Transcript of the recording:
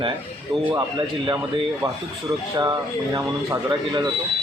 आहे तो आपल्या जिल्ह्यामध्ये वाहतूक सुरक्षा महिना म्हणून साजरा केला जातो.